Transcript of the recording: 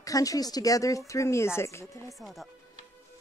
Countries together through music.